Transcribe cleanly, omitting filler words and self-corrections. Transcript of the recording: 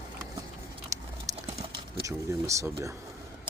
Wyciągniemy sobie.